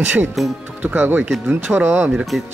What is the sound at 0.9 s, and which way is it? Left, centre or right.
Speech, right.